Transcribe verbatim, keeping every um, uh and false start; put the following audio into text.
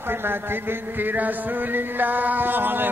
Fatimah binti Rasulillah.